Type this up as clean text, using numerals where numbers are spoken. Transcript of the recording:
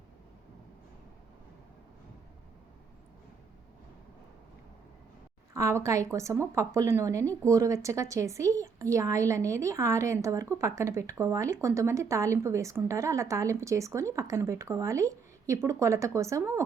ఆవకాయ కోసము పప్పుల నూనెని గోరువెచ్చగా చేసి ఈ ఆయిల్ అనేది ఆరేంత వరకు పక్కన పెట్టుకోవాలి. కొంతమంది తాలింపు వేసుకుంటారు, అలా తాలింపు చేసుకొని పక్కన పెట్టుకోవాలి. ఇప్పుడు కొలత కోసము.